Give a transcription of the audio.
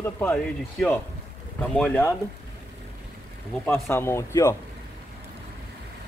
Toda a parede aqui, ó, tá molhada. Eu vou passar a mão aqui, ó.